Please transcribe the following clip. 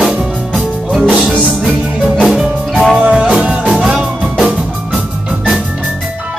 Or just leave me more alone.